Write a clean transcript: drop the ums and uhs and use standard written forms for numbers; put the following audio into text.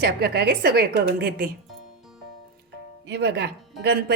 अशा प्रकारे सगळे करून घेते. हे बघा, गणपती.